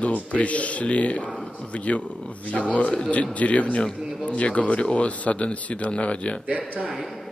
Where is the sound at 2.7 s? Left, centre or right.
Left.